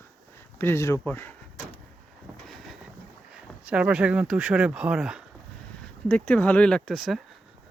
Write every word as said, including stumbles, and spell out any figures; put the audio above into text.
ব্রিজের উপর। চারপাশে একদম তুষারে ভরা, দেখতে ভালোই লাগতেছে।